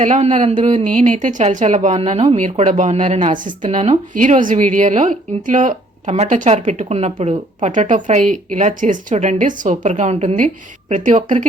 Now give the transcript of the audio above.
ఎలా ఉన్నారు అందరూ? నేనైతే చాలా చాలా బాగున్నాను. మీరు కూడా బాగున్నారని ఆశిస్తున్నాను. ఈ రోజు వీడియోలో ఇంట్లో టమాటా చారు పెట్టుకున్నప్పుడు పొటాటో ఫ్రై ఇలా చేసి చూడండి, సూపర్గా ఉంటుంది. ప్రతి ఒక్కరికి.